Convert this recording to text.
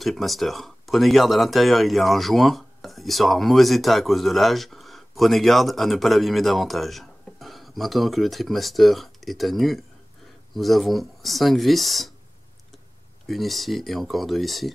Tripmaster. Prenez garde, à l'intérieur il y a un joint, il sera en mauvais état à cause de l'âge. Prenez garde à ne pas l'abîmer davantage. Maintenant que le Tripmaster est à nu, nous avons 5 vis, une ici et encore deux ici.